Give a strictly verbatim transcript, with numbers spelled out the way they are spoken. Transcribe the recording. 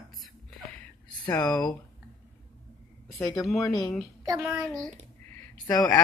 So, say good morning. Good morning. So.